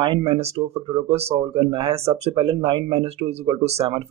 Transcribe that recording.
9 - 2 factorial को solve करना है। सबसे पहले 9 - 2 = 7।